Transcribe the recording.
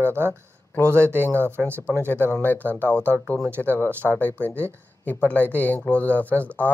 కదా, క్లోజ్ అయితే ఏం కదా ఫ్రెండ్స్, ఇప్పటి నుంచి అయితే రన్ అవుతుంది అంట. అవతార్ 2 నుంచి అయితే స్టార్ట్ అయిపోయింది. ఇప్పట్లో అయితే ఏం క్లోజ్ కదా ఫ్రెండ్స్.